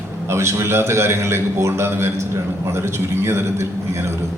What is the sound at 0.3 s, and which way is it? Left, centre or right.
A man's voice, right.